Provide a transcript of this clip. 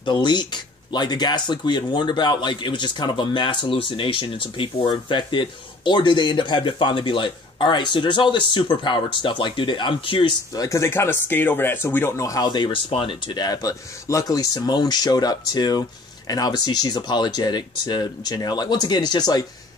The leak, like the gas leak we had warned about, like it was just kind of a mass hallucination and some people were infected? Or do they end up having to finally be like, all right, so there's all this superpowered stuff. Like, dude, I'm curious, because they kind of skate over that, so we don't know how they responded to that. But luckily, Simone showed up too, and obviously she's apologetic to Janelle. Like, once again, it's just like,